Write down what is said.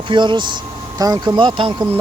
Yapıyoruz tankıma. Tankım.